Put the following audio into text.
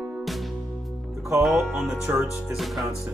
The call on the church is a constant.